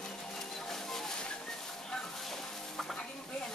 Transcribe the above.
I didn't realise.